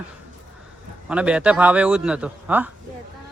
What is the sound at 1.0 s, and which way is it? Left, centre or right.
Speech, centre.